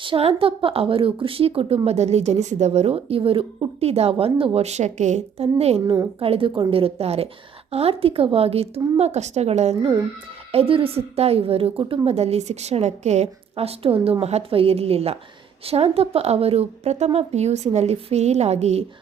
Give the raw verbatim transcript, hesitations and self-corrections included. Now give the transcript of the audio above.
ಶಾಂತಪ್ಪ ಅವರು ಕೃಷಿ ಕುಟುಂಬದಲ್ಲಿ ಜನಿಸಿದವರು. ಇವರು ಹುಟ್ಟಿದ ಒಂದು ವರ್ಷಕ್ಕೆ ತಂದೆಯನ್ನು ಕಳೆದುಕೊಂಡಿರುತ್ತಾರೆ. ಆರ್ಥಿಕವಾಗಿ ತುಂಬ ಕಷ್ಟಗಳನ್ನು ಎದುರಿಸುತ್ತಾ ಇವರು ಕುಟುಂಬದಲ್ಲಿ ಶಿಕ್ಷಣಕ್ಕೆ ಅಷ್ಟೊಂದು ಮಹತ್ವ ಇರಲಿಲ್ಲ. ಶಾಂತಪ್ಪ ಅವರು ಪ್ರಥಮ ಪಿ ಯು ಸಿನಲ್ಲಿ ಫೇಲಾಗಿ.